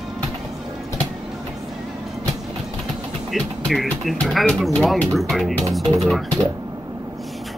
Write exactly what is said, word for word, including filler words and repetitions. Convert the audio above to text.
It, dude, it, it, I had it the wrong group I Ds this whole time. Yeah.